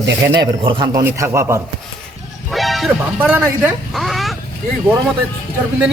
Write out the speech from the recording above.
দেখে নে, ফের ঘরখান তো নি থাকবা পারু। কি রে, বাম্পারদা নাকি তে? এই গরমত সোয়েটার পিন্ধে।